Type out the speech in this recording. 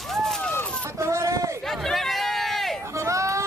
At the ready! At the ready!